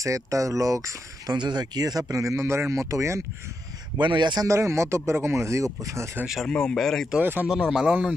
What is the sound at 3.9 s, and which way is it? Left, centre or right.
Speech, right.